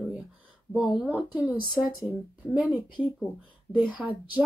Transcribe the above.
But one thing is certain, many people, they had.